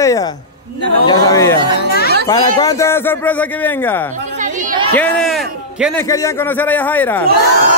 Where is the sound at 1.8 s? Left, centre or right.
Left.